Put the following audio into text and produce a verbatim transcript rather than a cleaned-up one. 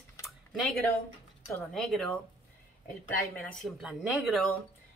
Negro, todo negro, el primer así en plan negro.